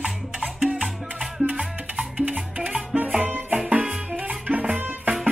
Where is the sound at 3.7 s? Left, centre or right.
Right.